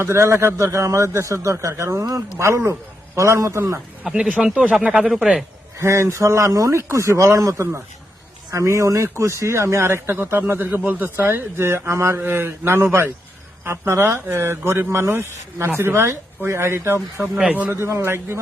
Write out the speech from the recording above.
আমাদের এলাকার দরকার, আমাদের দেশের দরকার, কারণ উনি ভালো লোক, বলার মতন না। আপনি কি সন্তোষ আপনার কাজের উপরে? হ্যাঁ, ইনশাল্লাহ আমি অনেক খুশি, বলার মতন না, আমি অনেক খুশি। আমি আরেকটা কথা আপনাদেরকে বলতে চাই যে আমার নানু ভাই, আপনারা গরিব মানুষ, নাসির ভাই, ওই আইডিটা আপনারা ফলো দিবেন, লাইক দিবেন।